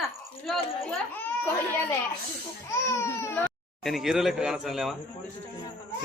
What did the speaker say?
నేను హీరో లెక్క కానొచ్చాను లేవా?